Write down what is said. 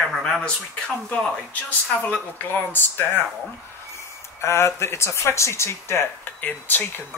Cameraman, as we come by, just have a little glance down. It's a Flexiteek deck in teak and